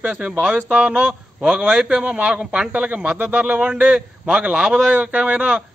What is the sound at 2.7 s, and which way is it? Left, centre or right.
A man's voice, right.